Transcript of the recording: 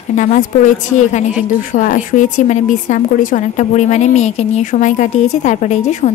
নামাজ পড়েছি, এখানে কিন্তু শুয়েছি, মানে বিশ্রাম করেছি অনেকটা পরিমাণে, মেয়েকে নিয়ে সময় কাটিয়েছি। তারপরে এই যে।